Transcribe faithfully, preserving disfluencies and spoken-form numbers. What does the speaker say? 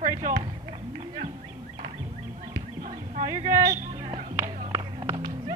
Rachel. Oh, you're good.